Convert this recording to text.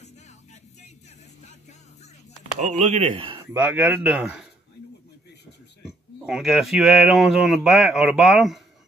Oh, look at it. About got it done. Only got a few add-ons on the back or the bottom.